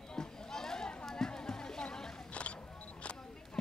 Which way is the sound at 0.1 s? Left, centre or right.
Centre.